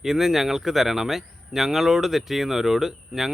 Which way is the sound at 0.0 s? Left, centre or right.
Centre.